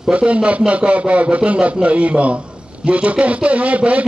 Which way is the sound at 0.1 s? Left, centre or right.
Right.